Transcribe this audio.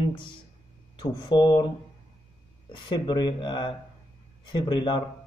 To form fibrillar.